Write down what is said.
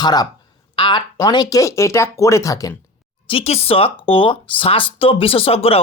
খারাপ, আর অনেকেই এটা করে থাকেন। চিকিৎসক ও স্বাস্থ্য বিশেষজ্ঞরাও।